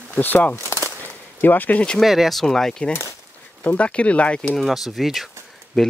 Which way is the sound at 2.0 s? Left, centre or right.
Centre.